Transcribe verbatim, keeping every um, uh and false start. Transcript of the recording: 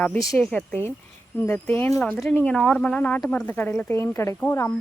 அபிஷேக தேன். இந்த தேனில் வந்துட்டு நீங்கள் நார்மலாக நாட்டு மருந்து கடையில் தேன் கிடைக்கும். ஒரு.